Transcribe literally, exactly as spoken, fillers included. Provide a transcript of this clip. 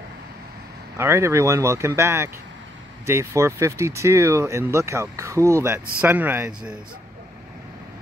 All right, everyone, welcome back. Day four fifty-two, and look how cool that sunrise is.